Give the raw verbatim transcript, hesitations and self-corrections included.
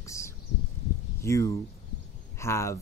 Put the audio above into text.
You have.